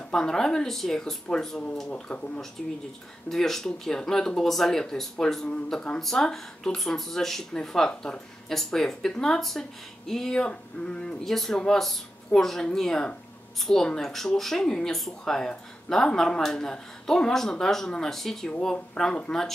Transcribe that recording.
Понравились, я их использовала, вот как вы можете видеть, две штуки, но это было за лето использовано до конца. Тут солнцезащитный фактор SPF 15, и если у вас кожа не склонная к шелушению, не сухая, да, нормальная, то можно даже наносить его прямо вот на